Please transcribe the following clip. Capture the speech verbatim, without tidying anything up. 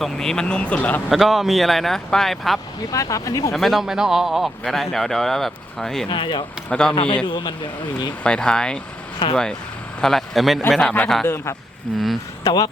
ตรงนี้มันนุ่มสุดแล้วครับ แล้วก็มีอะไรนะ ป้ายพับ มีป้ายพับอันนี้ผม ไม่ต้องไม่ต้องเอาเอาออกก็ได้เดี๋ยวเดี๋ยวแล้วแบบเขาให้เห็น อ่าเดี๋ยว แล้วก็มี ทำให้ดูว่ามันอย่างนี้ ไฟท้าย ครับ ด้วยเท่าไหร่เอ้ยไม่ไม่ถามราคา ไฟท้ายของเดิมครับ อืม แต่ว่า